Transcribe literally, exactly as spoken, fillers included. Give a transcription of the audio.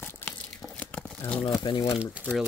I don't know if anyone really